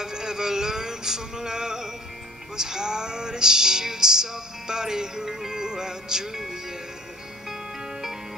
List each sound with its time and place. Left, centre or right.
0.0 s music: right